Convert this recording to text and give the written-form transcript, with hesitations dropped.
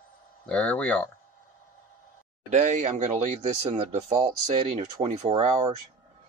There we are. Today I'm going to leave this in the default setting of 24 hours.